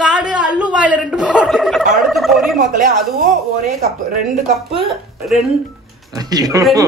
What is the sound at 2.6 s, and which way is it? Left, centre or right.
Speech, right.